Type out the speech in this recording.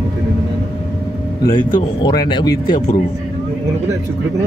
Lah itu ora enek wite ya, Bro. Ngono ku nek jugruk.